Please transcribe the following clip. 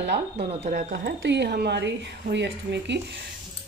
लाल दोनों तरह का है। तो ये हमारी हुई अष्टमी की।